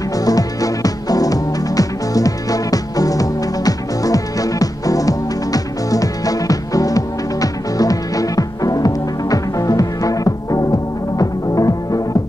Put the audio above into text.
(no speech)